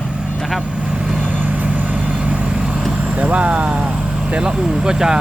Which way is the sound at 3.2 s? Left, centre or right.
Right.